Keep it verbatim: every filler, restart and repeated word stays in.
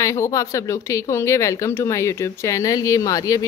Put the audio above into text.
I hope आप सब लोग ठीक होंगे। Welcome to my YouTube channel. ये मारिया।